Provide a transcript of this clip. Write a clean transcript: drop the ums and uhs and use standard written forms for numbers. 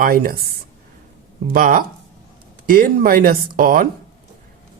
Minus বা N minus one.